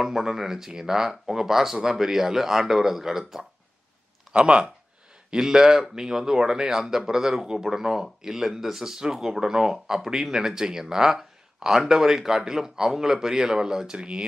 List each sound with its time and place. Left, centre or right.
0.0 s speech: centre
4.3 s speech: right
5.3 s speech: centre